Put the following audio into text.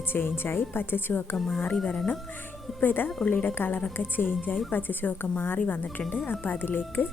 ചേഞ്ചായി പച്ചച്ചുവൊക്കെ മാറി വരണം. ഇപ്പോൾ ഇതാ ഉള്ളിയുടെ കളറൊക്കെ ചേഞ്ചായി പച്ചച്ചുവൊക്കെ മാറി വന്നിട്ടുണ്ട്. അപ്പോൾ അതിലേക്ക്